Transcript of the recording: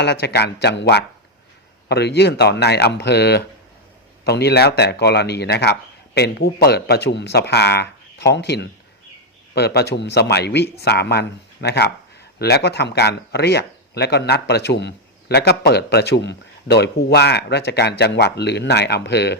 ราชการจังหวัด หรือยื่นต่อนายอำเภอ ตรงนี้แล้วแต่กรณีนะครับ เป็นผู้เปิดประชุมสภาท้องถิ่น เปิดประชุมสมัยวิสามัญนะครับ แล้วก็ทำการเรียกและก็นัดประชุม และก็เปิดประชุมโดยผู้ว่าราชการจังหวัดหรือนายอำเภอ